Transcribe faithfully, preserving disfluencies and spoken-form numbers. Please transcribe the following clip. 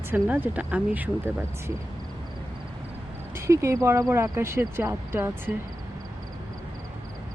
না, যেটা আমি শুনতে পাচ্ছি। ঠিক এই বরাবর আকাশে চাঁদটা আছে।